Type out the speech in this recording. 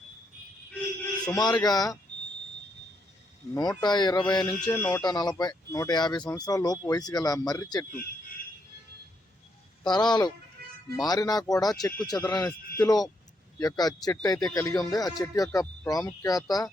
సుమారుగా 120 నుంచి 140, 150 సంవత్సరాల లోపు వయసు గల మర్రి చెట్టు తరాలు మారినా కూడా చెక్కు చెదరని స్థితిలో ఈ యొక్క చెట్టు అయితే కలిగి ఉంది. ఆ చెట్టు యొక్క ప్రాముఖ్యత.